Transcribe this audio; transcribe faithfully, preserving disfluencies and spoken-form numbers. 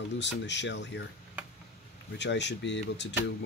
Loosen the shell here, which I should be able to do.